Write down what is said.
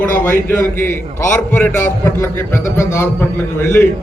కూడా వైద్యానికి కార్పొరేట్ హాస్పిటల్కి, పెద్ద పెద్ద హాస్పిటల్కి వెళ్ళి.